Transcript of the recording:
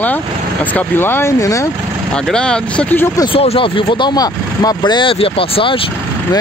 Lá, as cabine, né? A grade, isso aqui já o pessoal já viu. Vou dar uma breve passagem, né?